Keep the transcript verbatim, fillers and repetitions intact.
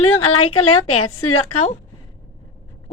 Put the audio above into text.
เรื่องอะไรก็แล้วแต่เสือกเขา